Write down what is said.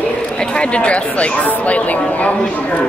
I tried to dress like slightly warm.